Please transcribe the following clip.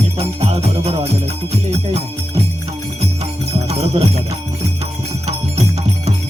पण टाळ बरोबर वाजवलं, चुकले एकही नाही. खरोखरच दादा.